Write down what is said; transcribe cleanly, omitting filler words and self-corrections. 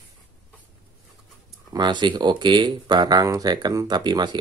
Masih oke, barang second tapi masih